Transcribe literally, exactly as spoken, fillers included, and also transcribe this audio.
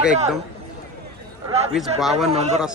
एकदम वीस बावन्न नंबर.